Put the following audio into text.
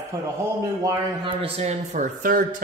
Put a whole new wiring harness in for third